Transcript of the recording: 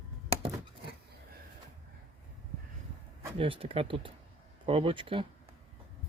Є ось така тут пробочка.